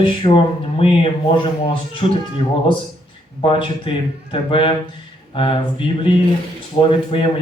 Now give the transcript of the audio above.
Що ми можемо чути твій голос, бачити тебе в Біблії, в Слові Твоєму.